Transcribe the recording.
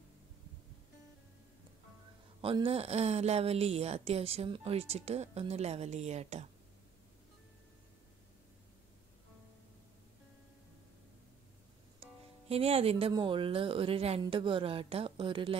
ഒന്ന് ലെവൽ ചെയ്യുക, അത്യാവശ്യം ഒഴിച്ചിട്ട് ഒന്ന് ലെവൽ ചെയ്യുക കേട്ടോ. ഇനി അതിന്റെ മുകളിൽ ഒരു 2 പൊറോട്ട ഒരു